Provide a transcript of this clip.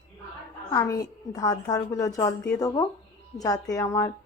আমি ধার ধারগুলো জল দিয়ে দেবো, যাতে আমার।